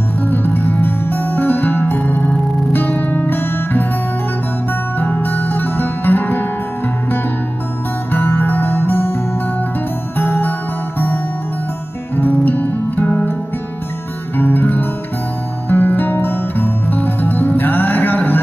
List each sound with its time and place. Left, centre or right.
0.2 s music: left
4.9 s music: left
8.1 s music: left
10.1 s music: left
12.2 s music: left
14.3 s music: left